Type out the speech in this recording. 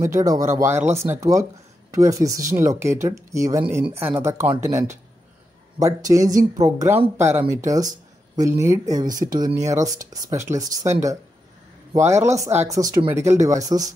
Over a wireless network to a physician located even in another continent. But changing programmed parameters will need a visit to the nearest specialist center. Wireless access to medical devices.